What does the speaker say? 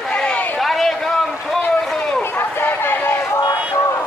सारे काम छोड़ दो।